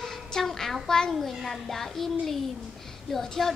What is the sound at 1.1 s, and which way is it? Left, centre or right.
A child's voice, centre.